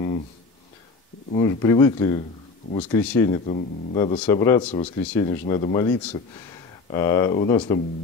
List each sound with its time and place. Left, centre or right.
1.3 s speech: centre
3.0 s speech: centre
3.3 s speech: left